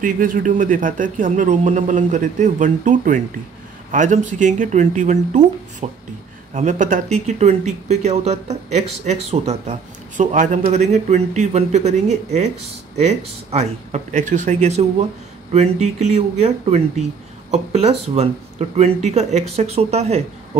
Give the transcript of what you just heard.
Previous video में देखा था कि हमने रोमन नंबर करे थे 1 to 20। आज हम सीखेंगे 21 to 40। हमें पता थी कि 20 पे क्या होता था, XX होता था। सो आज हम क्या करेंगे, 21 पे करेंगे XXI। अब XXI कैसे हुआ, 20 के लिए हो गया 20 और प्लस 1, तो 20 का XX होता है और